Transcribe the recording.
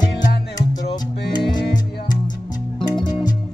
Y la neutropenia.